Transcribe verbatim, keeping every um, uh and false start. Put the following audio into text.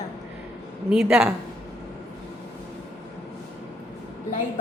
Nida. Laiba.